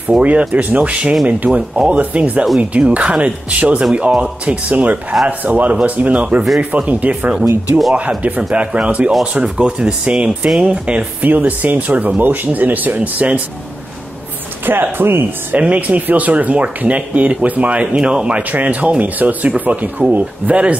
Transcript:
Euphoria. There's no shame in doing all the things that we do. Kind of shows that we all take similar paths. A lot of us, even though we're very fucking different, we do all have different backgrounds. We all sort of go through the same thing and feel the same sort of emotions in a certain sense. Cat, please. It makes me feel sort of more connected with my, you know, my trans homie. So it's super fucking cool. That is